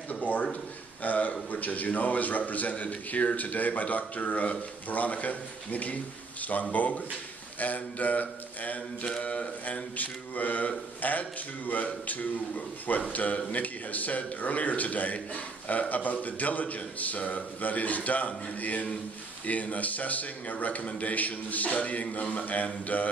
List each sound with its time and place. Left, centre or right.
0.1 s a sound: left
1.5 s a man's voice: left
9.9 s a man's voice: left